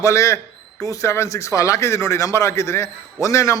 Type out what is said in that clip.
AA 2765 ಅಲ್ಲಿ ಹಾಕಿದ್ದೀನಿ ನೋಡಿ, ನಂಬರ್ ಹಾಕಿದ್ದೀನಿ. ಒಂದೇ ನಂಬರ್.